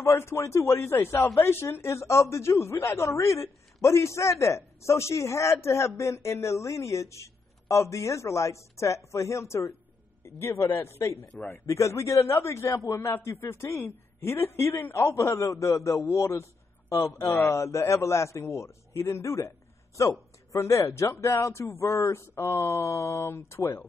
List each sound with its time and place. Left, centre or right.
0.0 s a man's voice: left